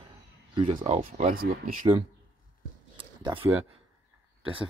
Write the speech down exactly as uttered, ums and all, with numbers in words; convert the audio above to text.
blüht das auf. Aber das ist überhaupt nicht schlimm. Dafür, deshalb.